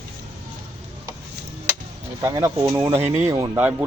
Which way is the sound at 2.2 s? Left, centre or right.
Centre.